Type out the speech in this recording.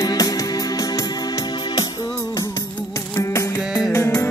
Ooh, yeah.